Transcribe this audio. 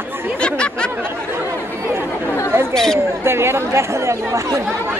Es que te vieron cara de animal.